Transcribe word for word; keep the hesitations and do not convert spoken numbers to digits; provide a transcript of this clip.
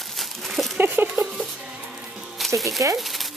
Shake it good.